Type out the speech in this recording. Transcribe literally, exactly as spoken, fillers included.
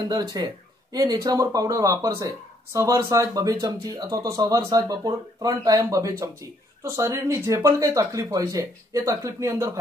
અંદર છે એ Naturamore powder વાપરશે, સવાર સાંજ બબે ચમચી અથવા તો સવાર સાંજ બપોર ત્રણ ટાઈમ બબે ચમચી, તો શરીરની જે પણ કંઈ તકલીફ હોય છે એ તકલીફની અંદર.